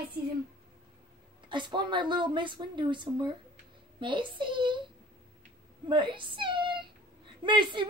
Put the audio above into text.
I see them. I spawned my little Mace Windu somewhere. Macy! Macy! Macy!